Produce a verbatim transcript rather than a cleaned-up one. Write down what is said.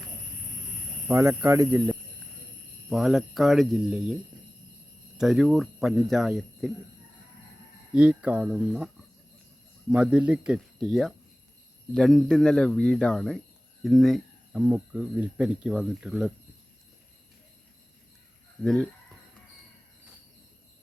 പാലക്കാട് ജില്ല പാലക്കാട് ജില്ലയിൽ തരൂർ പഞ്ചായത്തിൽ ഈ കാണുന്ന മതിൽ കെട്ടിയ രണ്ട് നില വീടാണ് ഇന്ന് നമുക്ക് വിൽപ്പനയ്ക്ക് വന്നിട്ടുള്ളത്. ഇതിൽ.